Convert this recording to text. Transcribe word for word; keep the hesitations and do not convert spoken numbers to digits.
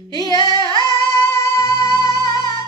Yeah.